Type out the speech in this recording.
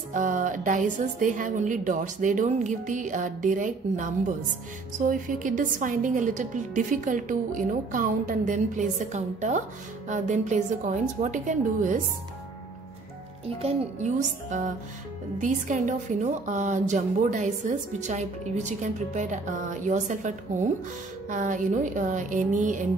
Dices, they have only dots, they don't give the direct numbers. So if your kid is finding a little bit difficult to count and then place the counter, then place the coins, what you can do is you can use these kind of jumbo dices which you can prepare yourself at home. Any